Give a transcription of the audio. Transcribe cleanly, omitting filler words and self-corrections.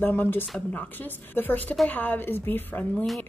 Them, I'm just obnoxious. The first tip I have is be friendly.